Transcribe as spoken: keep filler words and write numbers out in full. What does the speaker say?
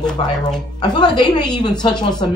Go viral. I feel like they may even touch on some.